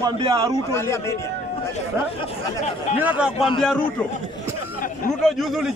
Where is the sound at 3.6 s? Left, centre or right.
Centre.